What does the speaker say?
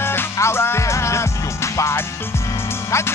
That's out there just for your body. Not just